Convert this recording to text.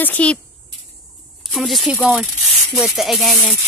I'm gonna just keep going with the egg hanging.